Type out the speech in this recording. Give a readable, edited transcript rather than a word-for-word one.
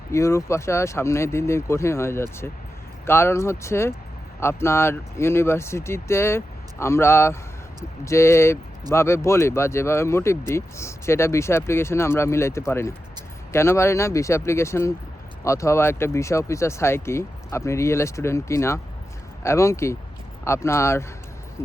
Europe আসা সামনে দিন দিন কঠিন হয়ে যাচ্ছে। কারণ হচ্ছে আপনার ইউনিভার্সিটিতে আমরা যেভাবে বলি বা যেভাবে মোটিভ দিই, সেটা ভিসা অ্যাপ্লিকেশনে আমরা মিলাইতে পারি না। কেন পারি না? ভিসা অ্যাপ্লিকেশন অথবা একটা ভিসা অফিসার চায় কি আপনি রিয়েল স্টুডেন্ট কি না, এবং কি আপনার।